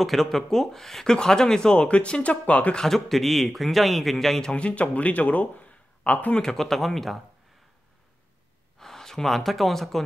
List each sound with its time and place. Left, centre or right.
0.0 s speech: centre; by 2.8 s left
2.8 s a man's voice: centre
4.6 s speech: left
6.3 s a man's voice: centre
8.7 s speech: centre